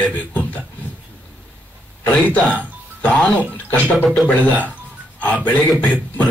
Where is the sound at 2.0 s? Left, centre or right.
Left.